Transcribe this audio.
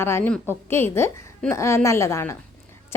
മാറാനും ഒക്കെ ഇത് നല്ലതാണ്.